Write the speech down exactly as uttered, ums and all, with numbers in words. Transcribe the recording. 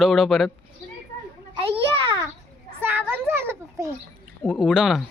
उडव उडव परत. अय्या, साबण झालं पप्पा. उ- उडव ना.